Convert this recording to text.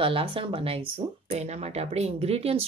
તલાસણ બનાવીશું. તો એના માટે આપણે ઇન્ગ્રીડિયન્ટ્સ.